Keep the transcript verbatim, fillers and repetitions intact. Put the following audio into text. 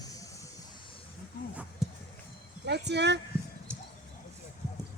Plecy!